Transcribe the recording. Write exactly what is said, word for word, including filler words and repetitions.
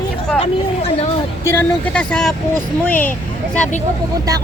Kami yung ano, tinanong kita sa post mo eh. Sabi ko pupunta ako.